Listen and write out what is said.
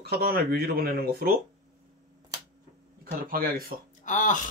카드 하나를 묘지로 보내는 것으로 이 카드를 파괴하겠어. 아.